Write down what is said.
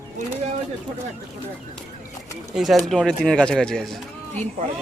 এই সাইজগুলো মোটামুটি 3-এর কাছাকাছি আছে। 3 পারে।